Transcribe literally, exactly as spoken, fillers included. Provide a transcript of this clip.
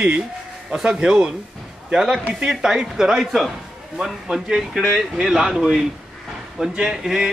असं घेऊन त्याला किती टाईट करायचं, म्हणजे इकडे हे लहान होईल, म्हणजे हे.